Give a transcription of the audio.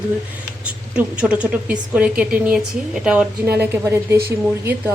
ছোট ছোট পিস করে কেটে নিয়েছি। এটা অরিজিনাল একেবারে দেশি মুরগি। তো।